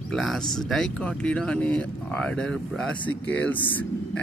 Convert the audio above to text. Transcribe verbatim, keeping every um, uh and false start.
Class Dicotyledonae, order Brassicales.